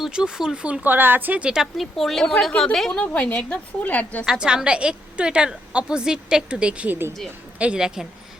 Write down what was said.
উঁচু ফুল ফুল করা আছে, যেটা আপনি পরলে মনে হবে কোনো ভয় নেই, একদম ফুল অ্যাডজাস্ট। আচ্ছা, আমরা একটু এটার অপোজিটটা একটু দেখিয়ে দিই। এই যে দেখেন।